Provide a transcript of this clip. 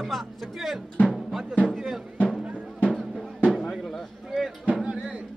Sakthivel, Sakthivel.